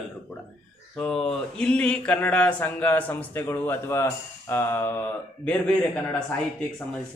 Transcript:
ಕೂಡ. ಸೊ ಇಲ್ಲಿ ಕನ್ನಡ ಸಂಘ ಸಂಸ್ಥೆಗಳು ಅಥವಾ ಬೇರೆ ಬೇರೆ ಕನ್ನಡ ಸಾಹಿತ್ಯಕ್ಕೆ ಸಂಬಂಧಿಸಿದ.